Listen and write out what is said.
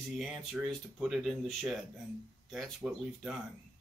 Easy answer is to put it in the shed, and that's what we've done.